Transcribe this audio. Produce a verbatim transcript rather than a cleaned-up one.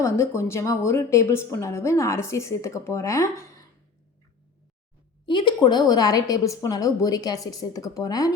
வந்து கொஞ்சமாக ஒரு டேபிள் ஸ்பூன் அளவு நான் அரிசி சேர்த்துக்க போகிறேன். இது கூட ஒரு அரை டேபிள் ஸ்பூன் அளவு போரிக் ஆசிட் சேர்த்துக்க போகிறேன்.